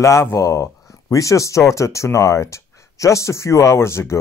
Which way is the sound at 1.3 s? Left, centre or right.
Left.